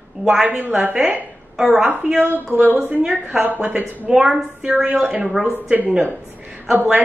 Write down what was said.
Why we love it? Orafio glows in your cup with its warm cereal and roasted notes. A blend